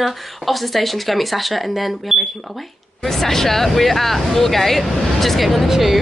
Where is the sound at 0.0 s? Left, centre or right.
Centre.